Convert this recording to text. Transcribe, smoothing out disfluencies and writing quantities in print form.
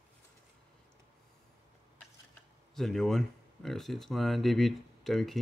This is a new one. I see this one. Debut Diamond King.